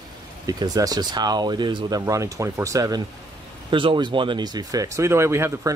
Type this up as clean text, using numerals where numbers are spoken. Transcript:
because that's just how it is with them running 24/7. There's always one that needs to be fixed. So either way, we have the printer.